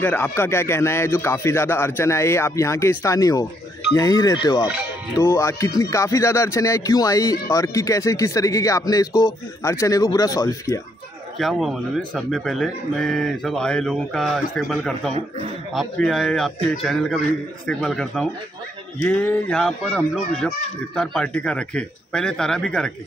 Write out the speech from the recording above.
अगर आपका क्या कहना है, जो काफ़ी ज़्यादा अड़चन आई, आप यहाँ के स्थानीय हो, यहीं रहते हो आप, तो कितनी काफ़ी ज़्यादा अड़चने आई, क्यों आई और कि कैसे किस तरीके के आपने इसको अड़चने को पूरा सॉल्व किया? क्या हुआ मालूम है, सब में पहले मैं सब आए लोगों का इस्तकबाल करता हूँ, आप भी आए, आपके चैनल का भी इस्तकबाल करता हूँ। ये यहाँ पर हम लोग जब इफ्तार पार्टी का रखे, पहले तरावी का रखे।